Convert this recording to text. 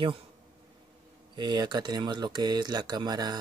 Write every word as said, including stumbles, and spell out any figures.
Eh, acá tenemos lo que es la cámara.